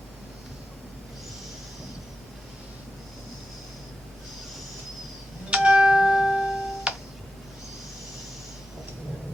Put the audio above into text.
(no speech)